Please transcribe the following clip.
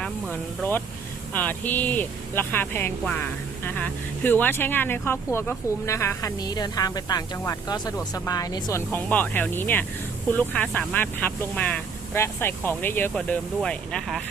เหมือนรถ ที่ราคาแพงกว่านะคะ ถือว่าใช้งานในครอบครัวก็คุ้มนะคะ คันนี้เดินทางไปต่างจังหวัดก็สะดวกสบายในส่วนของเบาะแถวนี้เนี่ย คุณลูกค้าสามารถพับลงมาและใส่ของได้เยอะกว่าเดิมด้วยนะคะ